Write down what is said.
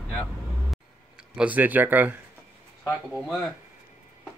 Ja. Wat is dit, Jacco? Schakelbommen.